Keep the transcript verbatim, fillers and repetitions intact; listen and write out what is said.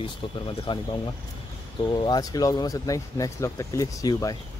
तो फिर मैं दिखा नहीं पाऊँगा। तो आज के व्लॉग में बस इतना ही, नेक्स्ट व्लॉग तक के लिए सी you bye.